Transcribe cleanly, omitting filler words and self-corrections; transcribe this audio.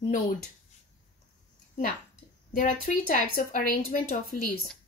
Node. Now, there are three types of arrangement of leaves.